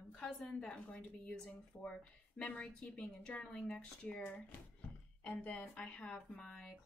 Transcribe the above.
cousin that I'm going to be using for memory keeping and journaling next year. And then I have my